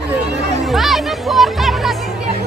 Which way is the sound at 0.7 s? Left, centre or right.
Centre.